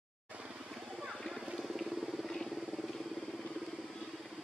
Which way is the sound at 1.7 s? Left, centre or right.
Centre.